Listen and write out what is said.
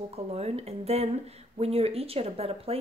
Walk alone, and then when you're each at a better place,